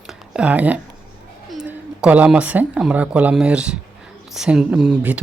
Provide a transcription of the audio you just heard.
Column আছে, আমরা কলামের ভিতর।